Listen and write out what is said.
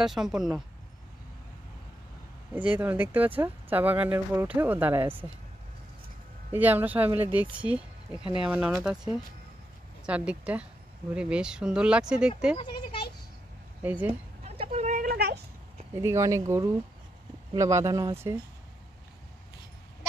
সম্পূর্ণ। এই যে তোমরা দেখতে পাচ্ছ চা বাগানের উপর উঠে ও দাঁড়ায় আছে। এই যে আমরা সবাই মিলে দেখছি, এখানে আমার ননদ আছে, চারদিকটা ঘুরে বেশ সুন্দর লাগছে দেখতে। এই যে এদিকে অনেক গরুগুলো বাঁধানো আছে।